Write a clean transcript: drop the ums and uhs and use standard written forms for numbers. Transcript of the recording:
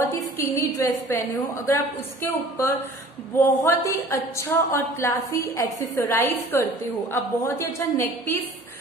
बहुत ही skinny dress पहने हो, अगर आप उसके ऊपर बहुत ही अच्छा और क्लासी एक्सेसराइज करते हो, आप बहुत ही अच्छा नेक पीस।